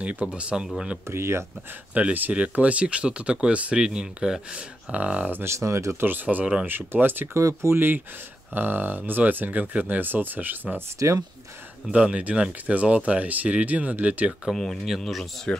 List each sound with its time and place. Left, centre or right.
0.0 s speech: right
1.0 s speech: right
2.0 s speech: right
5.4 s speech: right
5.9 s speech: right
7.3 s speech: right
7.7 s speech: right
11.0 s speech: right
11.9 s speech: right
14.5 s speech: centre
15.5 s speech: centre